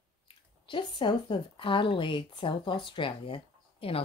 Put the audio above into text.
Just south of Adelaide, South Australia, in